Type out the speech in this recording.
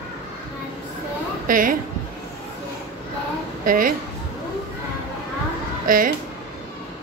5. إيه. 6. إيه. 7. إيه.